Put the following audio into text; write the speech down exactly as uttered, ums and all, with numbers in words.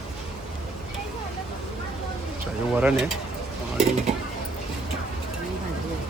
अच्छा, हे वरण आहे आणि.